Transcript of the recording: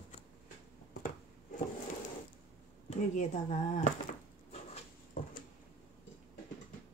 여기에다가.